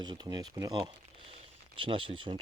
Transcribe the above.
Że to nie jest. O, 13 liczyłem.